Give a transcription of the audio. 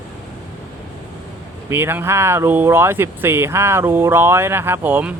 มีทั้ง 5 รู114 5 รู100นะครับผม